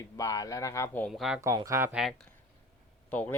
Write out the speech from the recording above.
บาทแล้วนะครับผมค่ากล่องค่าแพ็ค ตก